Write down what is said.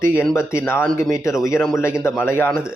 84 metre உயரமுள்ள இந்த மலையானது.